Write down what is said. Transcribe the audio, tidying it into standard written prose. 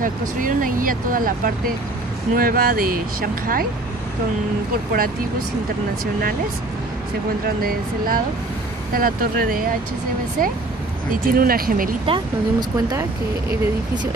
Construyeron ahí ya toda la parte nueva de Shanghai con corporativos internacionales. Se encuentran de ese lado. Está la torre de HSBC y tiene una gemelita. Nos dimos cuenta que el edificio